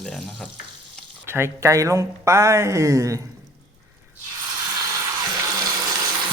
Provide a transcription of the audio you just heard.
แล้วนะครับ ใส่ไก่ลงไป